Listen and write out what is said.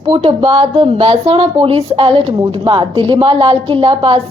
વિસ્ફોટ બાદ Mehsana police alert મોડમાં. દિલ્હીમાં લાલ કિલ્લા પાસે.